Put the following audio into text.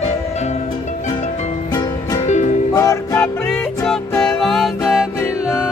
Por capricho te vas de mi lado.